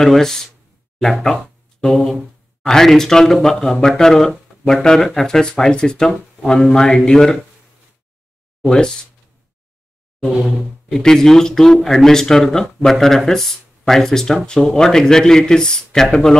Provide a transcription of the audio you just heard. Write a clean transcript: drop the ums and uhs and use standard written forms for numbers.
EndeavourOS laptop. So I had installed the Btrfs file system on my EndeavourOS. So it is used to administer the Btrfs file system. So what exactly it is capable